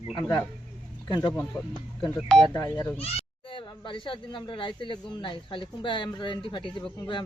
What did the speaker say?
আমরা কেন্দ্র বন্ধ করব, কেন্দ্র দিয়া দাঁড়িয়ে রইব। বারিশার দিন আমরা রাইতে ঘুম নাই, খালি কোনবা আমরা এন্টি ফাটি দিব, কোনবা।